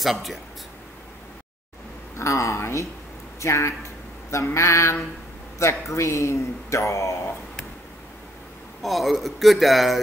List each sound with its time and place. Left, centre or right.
0.0 s speech: centre
2.1 s speech: left
4.3 s a sound: left
5.6 s speech: left
8.8 s speech: centre